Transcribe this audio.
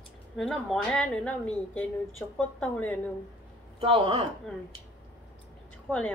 Nws noj mov thiab nws noj mis ces nws tsis quaj taug li nws. Tso. Ừ. Tsis quaj li.